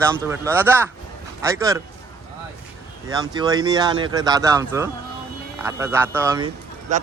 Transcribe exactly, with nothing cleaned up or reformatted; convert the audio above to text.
आमचं भेटलो. दादा, ऐकर, ही आमची वहिनी आहे आणि इकडे दादा आमचं. आता जातो आम्ही.